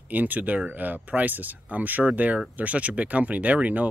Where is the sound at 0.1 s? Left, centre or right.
Right.